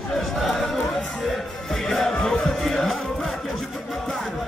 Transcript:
Mas fraco é gente matar.